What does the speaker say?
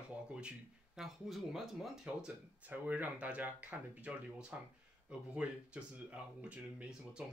滑过去。那或是我们要怎么样调整，才会让大家看得比较流畅，而不会就是啊，我觉得没什么重。